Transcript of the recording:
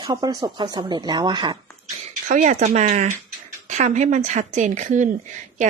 เขาประสบความสำเร็จแล้วอะค่ะ เขาอยากจะมา ทำให้มันชัดเจนขึ้นอยาก